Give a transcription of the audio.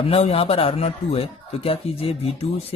अब ना यहाँ पर R0 2 है तो क्या कीजिए, V2 से।